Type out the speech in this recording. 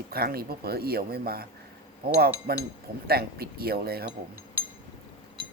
ครั้งนี้เผลอเอี่ยวไม่มา เพราะว่ามันผมแต่งปิดเอี่ยวเลยครับผม